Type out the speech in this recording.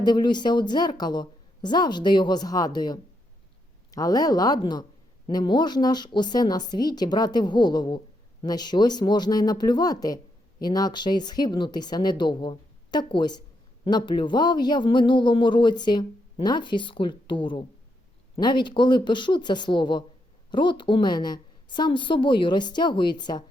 Дивлюся у дзеркало, завжди його згадую. Але ладно, не можна ж усе на світі брати в голову. На щось можна й наплювати, інакше і схибнутися недовго. Так ось, наплював я в минулому році на фізкультуру. Навіть коли пишу це слово, рот у мене сам собою розтягується.